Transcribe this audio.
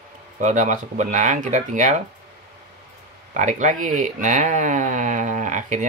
Kalau udah masuk ke benang, kita tinggal tarik lagi. Nah, akhirnya.